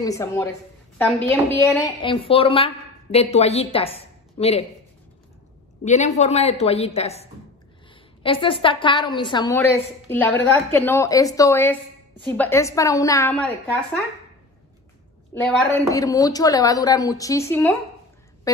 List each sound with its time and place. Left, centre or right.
0.0 s a woman's voice: centre
5.9 s a woman's voice: left; by 13.6 s centre
15.9 s a woman's voice: centre